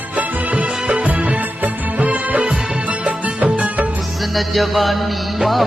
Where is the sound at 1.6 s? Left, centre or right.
Right.